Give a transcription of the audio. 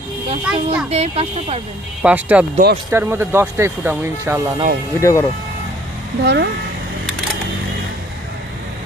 10টার মধ্যে 5টা পারবেন। 5টা, 10টার মধ্যে 10টাই ফুটামো ইনশাআল্লাহ। নাও ভিডিও করো। ধরো।